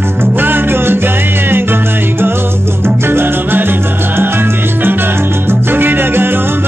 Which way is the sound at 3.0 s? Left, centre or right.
Right.